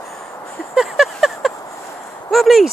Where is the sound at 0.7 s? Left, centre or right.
Centre.